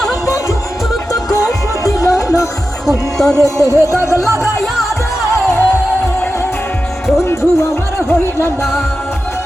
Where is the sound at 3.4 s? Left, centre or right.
Left.